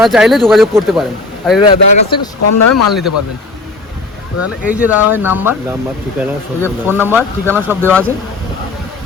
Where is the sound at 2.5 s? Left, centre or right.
Left.